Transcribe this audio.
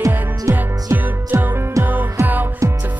And yet you don't know how to.